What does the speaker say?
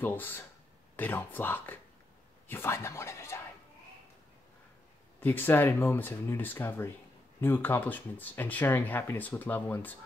Eagles, they don't flock. You find them one at a time. The exciting moments of new discovery, new accomplishments, and sharing happiness with loved ones.